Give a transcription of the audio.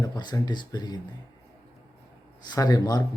Percentage పెరిగింది. సరే, మార్పు.